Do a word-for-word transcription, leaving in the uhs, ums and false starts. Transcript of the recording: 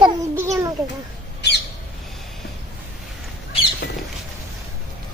दिए।